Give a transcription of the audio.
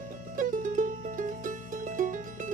(no speech)